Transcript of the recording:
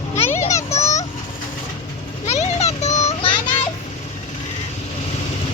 Mann. Manas.